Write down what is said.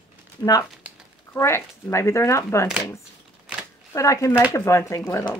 not correct. Maybe they're not buntings. But I can make a bunting with them.